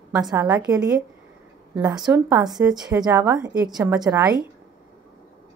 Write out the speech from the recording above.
मसाला के लिए लहसुन 5 से 6 जावा, 1 चम्मच राई।